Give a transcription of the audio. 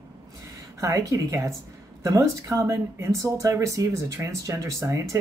Hi, kitty cats. The most common insult I receive as a transgender scientist.